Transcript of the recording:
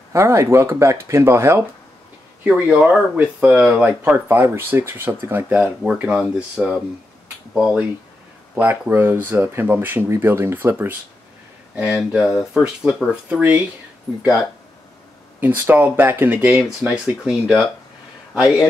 Alright, welcome back to Pinball Help. Here we are with like part 5 or 6 or something like that, working on this Bally Blackrose pinball machine, rebuilding the flippers. And first flipper of 3 we've got installed back in the game. It's nicely cleaned up. I